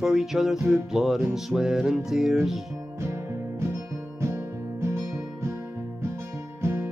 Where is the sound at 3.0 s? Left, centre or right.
Right.